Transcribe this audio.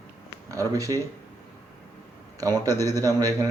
আরও বেশি কামড়টা ধীরে ধীরে আমরা এখানে।